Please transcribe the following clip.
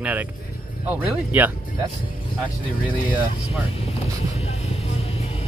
Magnetic. Oh, really? Yeah. That's actually really smart.